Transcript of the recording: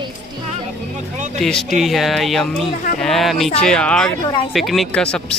Tasty है, yummy है। नीचे आग, पिकनिक का सबसे।